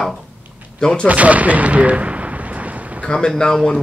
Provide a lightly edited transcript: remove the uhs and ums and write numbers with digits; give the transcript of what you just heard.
Don't trust our opinion here. Comment 911.